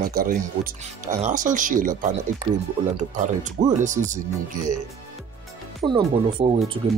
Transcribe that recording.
Karing ukuthi angase lishiye laphana iqembu Orlando Pirates kuyo lesizini-ke. Unombolo 4 wethu-ke.